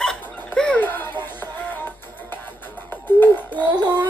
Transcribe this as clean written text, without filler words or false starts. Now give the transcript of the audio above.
Oho.